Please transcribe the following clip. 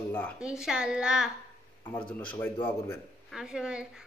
ইনশাআল্লাহ। আমার জন্য সবাই দোয়া করবেন।